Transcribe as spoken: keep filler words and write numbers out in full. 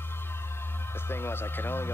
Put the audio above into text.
The thing was, I could only go.